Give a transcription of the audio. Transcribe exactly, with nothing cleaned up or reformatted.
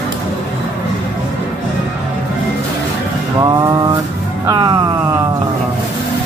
Come on. Ah.